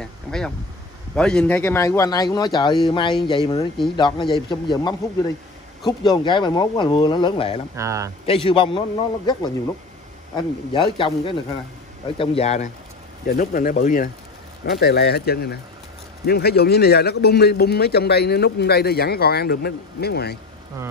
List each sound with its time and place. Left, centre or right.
0.0 s a sound: centre
1.1 s speech: centre
7.7 s speech: centre
8.3 s a man's voice: centre; by 20.3 s left